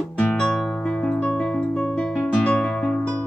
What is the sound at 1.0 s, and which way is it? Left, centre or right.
Music, left.